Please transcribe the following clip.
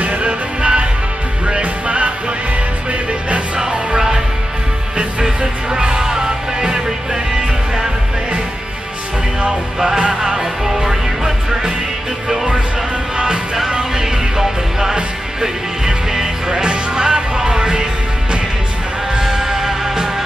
Of the night, wreck my plans, baby, that's alright. This is a drop everything kind of thing. Swing on by, I'll pour you a drink. The door's unlocked, I'll leave on the lights. Baby, you can crash my party anytime.